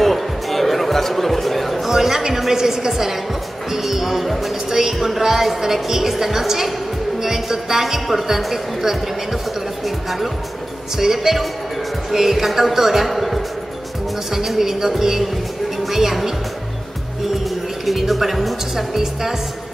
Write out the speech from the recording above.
Y bueno, gracias por la oportunidad. Hola, mi nombre es Jessica Sarango y bueno, estoy honrada de estar aquí esta noche, un evento tan importante junto al tremendo fotógrafo Giancarlo. Soy de Perú, cantautora, unos años viviendo aquí en Miami y escribiendo para muchos artistas.